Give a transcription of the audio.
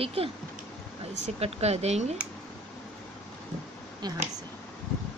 ठीक है, और इसे कट कर देंगे यहाँ से।